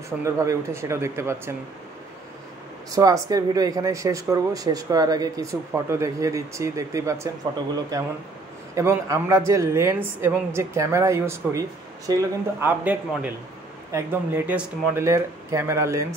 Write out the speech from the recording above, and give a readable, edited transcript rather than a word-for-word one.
সুন্দরভাবে উঠে সেটাও দেখতে পাচ্ছেন। সো আজকের ভিডিও এখানেই শেষ করব। শেষ করার আগে কিছু ফটো দেখিয়ে দিচ্ছি, দেখতেই পাচ্ছেন ফটোগুলো কেমন। এবং আমরা যে লেন্স এবং যে ক্যামেরা ইউজ করি সেগুলো কিন্তু আপডেট মডেল, একদম লেটেস্ট মডেলের ক্যামেরা লেন্স।